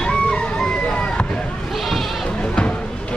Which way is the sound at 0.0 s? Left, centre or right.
Left.